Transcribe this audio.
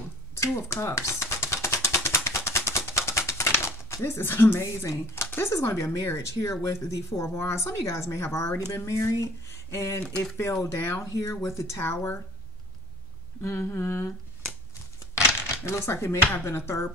Two of Cups. This is amazing. This is going to be a marriage here with the Four of Wands. Some of you guys may have already been married and it fell down here with the Tower. It looks like it may have been a third